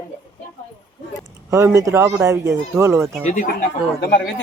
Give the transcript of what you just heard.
હવે મિત્રો, આપણે આવી ગયા છે ઢોલ વધાવવા. તમારે.